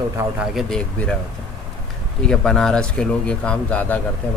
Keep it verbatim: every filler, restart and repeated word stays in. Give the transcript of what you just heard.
उठा उठा के देख भी रहे होते हैं। ठीक है, बनारस के लोग ये काम ज़्यादा करते हैं।